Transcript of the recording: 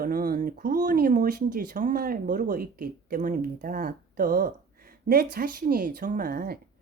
구원이 무엇인지 정말 모르고 있기 때문입니다. 또 내 자신이 정말